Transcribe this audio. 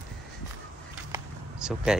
Số cây.